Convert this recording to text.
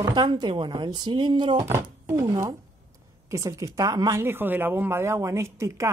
Importante, bueno, el cilindro 1, que es el que está más lejos de la bomba de agua en este caso.